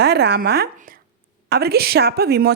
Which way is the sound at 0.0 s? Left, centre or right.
Right.